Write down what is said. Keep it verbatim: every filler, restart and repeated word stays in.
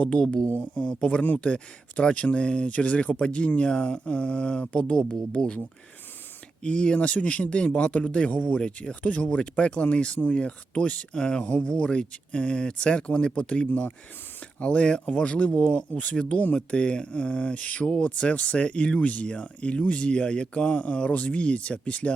Подобу, е, повернути втрачене через гріхопадіння е, подобу Божу. І на сьогоднішній день багато людей говорять, хтось говорить, пекла не існує, хтось е, говорить, е, церква не потрібна. Але важливо усвідомити, е, що це все ілюзія, ілюзія, яка е, розвіється після.